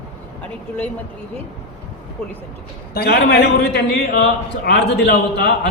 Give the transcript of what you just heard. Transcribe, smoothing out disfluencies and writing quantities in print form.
आणि जुलैमधली ही पोलिसांची तक्रार. 4 महिन्यापूर्वी त्यांनी अर्ज दिला होता.